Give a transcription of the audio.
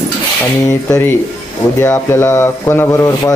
आणि तरी उद्या आपल्याला कोणाबरोबर.